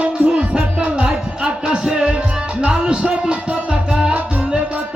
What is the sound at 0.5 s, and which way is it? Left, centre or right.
Music, centre.